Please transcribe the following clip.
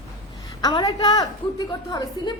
আমার একটা কুর্তি করতে হবে। সিনে।